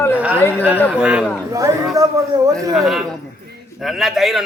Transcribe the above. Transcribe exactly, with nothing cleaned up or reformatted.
நல்லா தைரியம்.